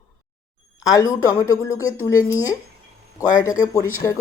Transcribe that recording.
আলু টমেটোগুলোকে তুলে নিয়ে কড়াইটাকে পরিষ্কার।